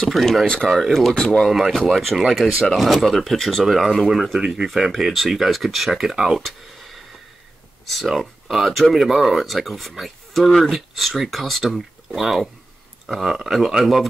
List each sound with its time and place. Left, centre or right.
0.0 s speech: centre
1.1 s speech: centre
1.7 s speech: centre
2.6 s speech: centre
6.4 s speech: centre